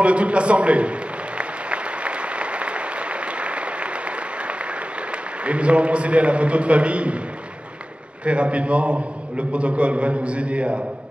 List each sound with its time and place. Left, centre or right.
0.0 s a man's voice: right
1.4 s applause: right
5.4 s a man's voice: right
8.3 s a man's voice: right